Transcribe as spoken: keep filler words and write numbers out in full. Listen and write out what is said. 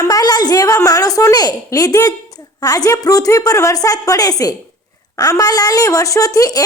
આંબાલાલ જેવા માણસોને લીધે જ આજે પૃથ્વી પર વરસાદ પડે છે. આંબાલાલની વર્ષોથી.